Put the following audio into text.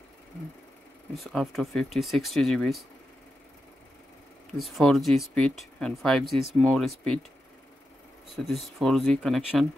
It's up to 50-60 GBs. This 4G speed and 5G is more speed. So this is 4G connection.